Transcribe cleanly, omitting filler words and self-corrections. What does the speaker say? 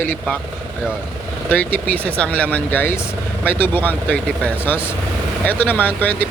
Pack. Ayun. 30 pieces ang laman, guys. May tubo kang 30 pesos. Ito naman, 20.